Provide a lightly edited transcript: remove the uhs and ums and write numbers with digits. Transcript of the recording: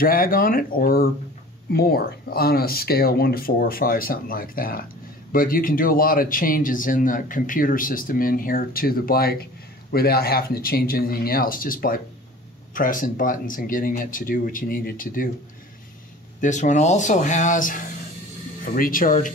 Drag on it or more on a scale 1 to 4 or 5, something like that. But you can do a lot of changes in the computer system in here to the bike without having to change anything else, just by pressing buttons and getting it to do what you need it to do. This one also has a recharge.